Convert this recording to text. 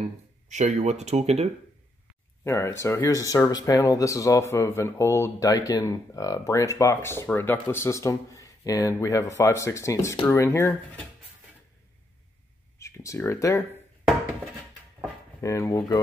Show you what the tool can do. All right, so here's a service panel. This is off of an old Daikin branch box for a ductless system. And we have a 5/16 screw in here, as you can see right there. And we'll go